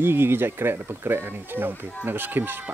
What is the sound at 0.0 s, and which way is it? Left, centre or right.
Speech, right.